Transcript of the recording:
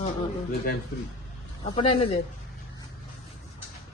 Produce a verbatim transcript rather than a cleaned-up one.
இது times three. அப்படின்னா என்னது?